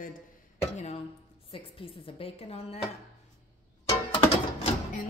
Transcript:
You know, 6 pieces of bacon on that. And